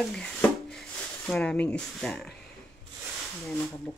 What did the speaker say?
Maraming isda. Ayan, nakabukas.